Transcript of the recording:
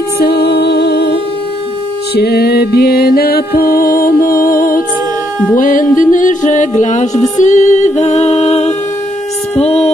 Ciebie na pomoc błędny żeglarz wzywa.